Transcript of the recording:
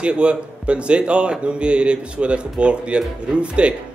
Co.za. Ek noem weer hierdie episode geborg deur Rooftech.